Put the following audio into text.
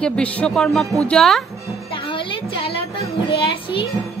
বিশ্বকর্মা পূজা। তাহলে চলো তো ঘুরে আসি।